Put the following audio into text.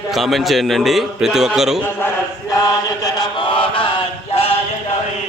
Comment చేయండి ప్రతి ఒక్కరూ.